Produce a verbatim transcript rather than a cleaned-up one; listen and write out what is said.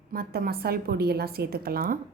மற்ற மசால் பொடியெல்லாம் சேர்த்துக்கலாம்.